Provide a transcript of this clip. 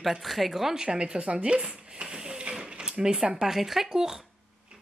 Pas très grande, je suis 1m70. Mais ça me paraît très court.